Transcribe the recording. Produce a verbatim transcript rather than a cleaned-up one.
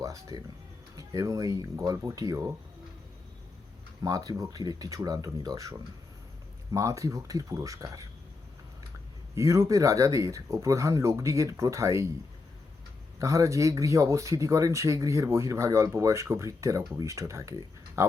আসতেন এবং এই গল্পটিও মাতৃভক্তির একটি চূড়ান্ত নিদর্শন। মাতৃভক্তির পুরস্কার। ইউরোপের রাজাদের ও প্রধান লোকদিগের প্রথা এই, তাহারা যে গৃহে অবস্থিতি করেন সেই গৃহের বহির্ভাগে অল্পবয়স্ক ভৃত্যেরা উপবিষ্ট থাকে।